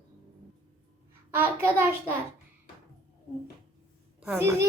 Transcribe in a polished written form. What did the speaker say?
Arkadaşlar Parmak. Sizin